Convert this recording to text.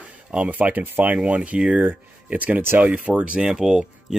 If I can find one here, it's going to tell you, for example, you